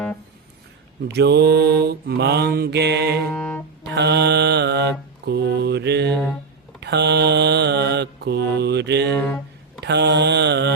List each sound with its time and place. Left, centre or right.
1.0 s mantra: right
3.3 s music: centre
3.8 s mantra: right
9.1 s a sound: centre
9.8 s mantra: right